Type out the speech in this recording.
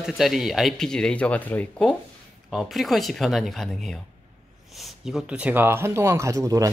짜리 IPG 레이저가 들어있고 frequency 변환이 가능해요. 이것도 제가 한동안 가지고 놀았는데.